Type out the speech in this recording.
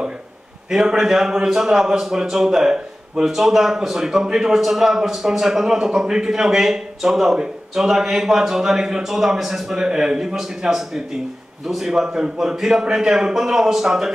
गया। फिर अपने ध्यान बोले चंद्रा वर्ष बोले 14 है, बोले 14 सॉरी कंप्लीट वर्ष चंद्रा वर्ष कौन सा है 15, तो कंप्लीट कितने हो गए 14 हो गए। 14 के एक बार 14 लिख लो, 14 में से लीप वर्ष कितने आ सकते हैं 3। दूसरी बात करें और फिर अपने क्या बोले 15 वर्ष कहां तक।